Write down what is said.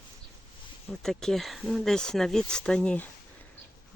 Отаке, ну, десь на відстані.